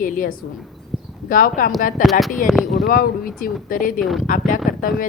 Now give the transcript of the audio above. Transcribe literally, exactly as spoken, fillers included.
केली असून गाव कामगार तलाठी यांनी उडवाउडवीची उत्तरे देऊन आपल्या कर्तव्य.